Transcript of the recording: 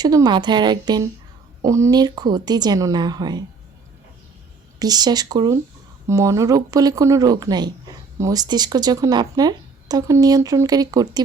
শুধু মাথায় রাখবেন, অন্যের ক্ষতি যেন না হয়। বিশ্বাস করুন, মনোরোগ বলে কোনো রোগ নাই। মস্তিষ্ক যখন আপনার, তখন নিয়ন্ত্রণকারী কর্তৃপক্ষ।